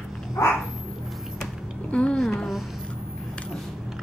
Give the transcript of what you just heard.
Mmm.